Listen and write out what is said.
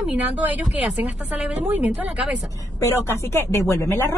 Caminando ellos que hacen hasta se le ve el movimiento en la cabeza. Pero casi que devuélveme la ropa.